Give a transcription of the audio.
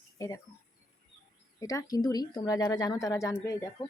এই দেখো, এটা কিন্দুরি, তোমরা যারা জানো তারা জানবে। এই দেখো।